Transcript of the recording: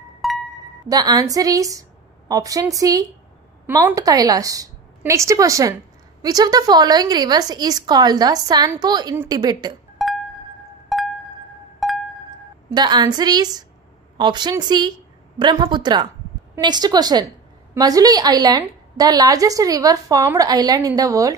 The answer is option C, Mount Kailash. Next question. Which of the following rivers is called the Sanpo in Tibet? The answer is option C, Brahmaputra. Next question. Majuli Island, the largest river formed island in the world,